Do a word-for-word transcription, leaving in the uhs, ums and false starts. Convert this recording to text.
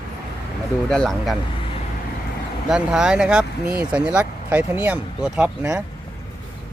มาดูด้านหลังกัน ด้านท้ายนะครับ มีสัญลักษณ์ไทเทเนียมตัวท็อปนะ